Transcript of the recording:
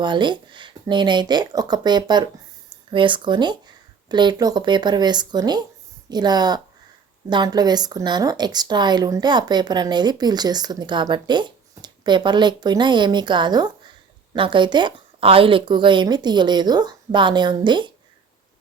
నేనైతే ఒక పేపర్ వేసుకొని, ప్లేట్లో ఒక పేపర్ వేసుకొని ఇలా దాంట్లో వేసుకున్నాను. ఎక్స్ట్రా ఆయిల్ ఉంటే ఆ పేపర్ అనేది పీల్చేస్తుంది కాబట్టి, పేపర్ లేకపోయినా ఏమీ కాదు. నాకైతే ఆయిల్ ఎక్కువగా ఏమీ తీయలేదు, బాగానే ఉంది.